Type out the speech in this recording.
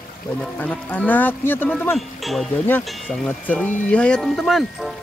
Banyak anak-anaknya teman-teman. Wajahnya sangat ceria ya teman-teman.